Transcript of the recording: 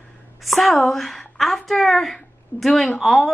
So after doing all